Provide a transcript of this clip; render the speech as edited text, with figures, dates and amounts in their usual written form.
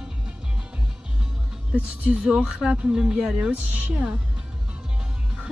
بە چتی زۆر خراپم لەم یاریەوە چییە؟